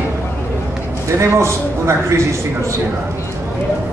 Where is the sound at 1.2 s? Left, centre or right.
Right.